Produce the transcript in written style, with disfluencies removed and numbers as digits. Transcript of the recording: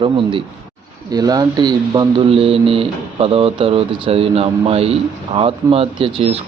ఉంది. ఎలాంటి ఇబ్బందులు లేని 10వ తరగతి చదివిన అమ్మాయి ఆత్మహత్య.